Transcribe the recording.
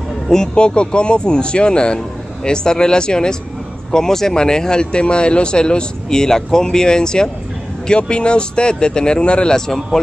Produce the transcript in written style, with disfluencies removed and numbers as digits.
Un poco cómo funcionan estas relaciones, cómo se maneja el tema de los celos y de la convivencia. ¿Qué opina usted de tener una relación